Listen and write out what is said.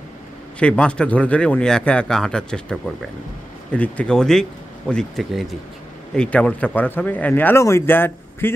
সেই বাঁশটা ধরে ধরে উনি একা একা হাঁটার চেষ্টা করবেন, এদিক থেকে ওদিক, ওদিক থেকে এদিক। এই ট্রাবলসটা করাতে হবে। And along with that.